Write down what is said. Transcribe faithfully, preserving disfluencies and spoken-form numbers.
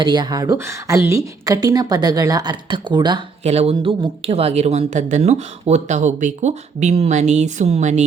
ಹಾಡು. ಅಲ್ಲಿ ಕಠಿಣ ಪದಗಳ ಅರ್ಥ ಕೂಡ ಕೆಲವೊಂದು ಮುಖ್ಯವಾಗಿರುವಂಥದ್ದನ್ನು ಓದ್ತಾ ಹೋಗಬೇಕು. ಬಿಮ್ಮನೆ, ಸುಮ್ಮನೆ.